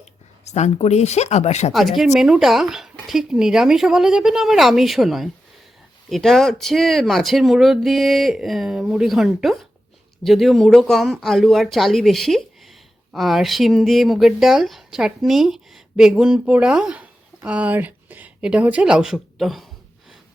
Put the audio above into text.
স্নান করে এসে আবার সাথে। আজকের মেনুটা ঠিক নিরামিষও বলা যাবে না, আবার আমিষও নয়। এটা হচ্ছে মাছের মুড়ো দিয়ে মুড়ি ঘন্ট, যদিও মুড়ো কম, আলু আর চালই বেশি। আর শিম দিয়ে মুগের ডাল, চাটনি, বেগুন পোড়া, আর এটা হচ্ছে লাউ শুক্তো।